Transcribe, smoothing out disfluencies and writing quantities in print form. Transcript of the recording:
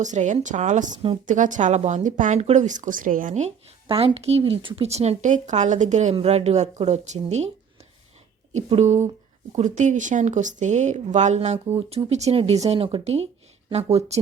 Rayon చాలా స్మూత్గా చాలా బాగుంది. ప్యాంట్ కూడా విస్కోస్ రేయానే. ప్యాంట్కి వీళ్ళు చూపించినట్టే కాళ్ళ దగ్గర ఎంబ్రాయిడరీ వర్క్ కూడా వచ్చింది. ఇప్పుడు కుర్తీ విషయానికి వస్తే వాళ్ళు నాకు చూపించిన డిజైన్ ఒకటి, నాకు వచ్చింది.